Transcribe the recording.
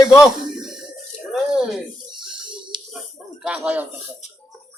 বউ।